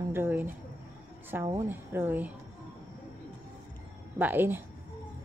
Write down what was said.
Rời này, 6 này, rời 7 này.